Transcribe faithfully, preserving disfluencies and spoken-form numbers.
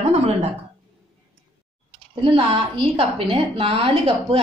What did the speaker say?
നമ്മൾ ഉണ്ടാക്കുക. പിന്നെ നാ ഈ കപ്പിന് നാല് കപ്പ്.